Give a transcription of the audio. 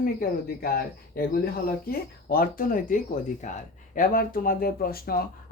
শ্রমিকের অধিকার, এগুলি হলো কি অর্থনৈতিক অধিকার। এবার তোমাদের প্রশ্ন,